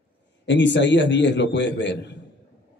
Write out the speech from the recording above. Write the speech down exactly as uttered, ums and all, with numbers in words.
En Isaías diez lo puedes ver.